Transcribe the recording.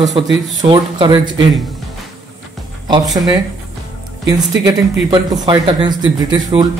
Saraswati showed courage in? Option A, instigating people to fight against the British rule.